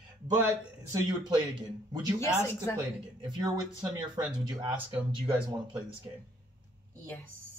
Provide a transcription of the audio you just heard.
But so you would play it again. Would you ask to play it again? If you're with some of your friends, would you ask them, do you guys want to play this game? Yes.